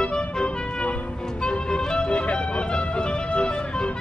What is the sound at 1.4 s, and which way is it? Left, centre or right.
Music, left.